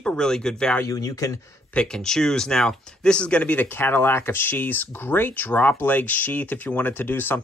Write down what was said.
A really good value, and you can pick and choose. Now, this is going to be the Cadillac of sheaths. Great drop leg sheath if you wanted to do something.